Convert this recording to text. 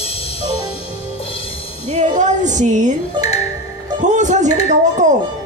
你的眼神，好亲像你共我讲。